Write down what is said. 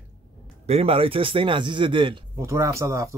بریم برای تست این عزیز دل. موتور.